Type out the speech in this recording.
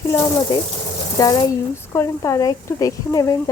ছিল আমাদের। যারা ইউজ করেন তারা একটু দেখে নেবেন।